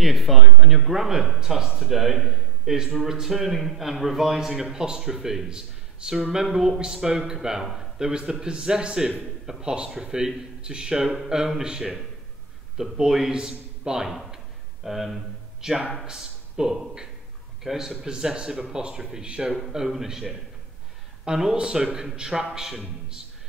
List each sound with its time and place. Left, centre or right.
0.0 s a man's voice: centre
14.9 s a man's voice: centre; by 19.6 s right
19.9 s a man's voice: centre
21.3 s a man's voice: centre